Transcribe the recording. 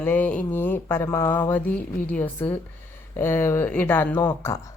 ഇനി പരമാവധി വീഡിയോസ് ഇടാൻ നോക്കാം.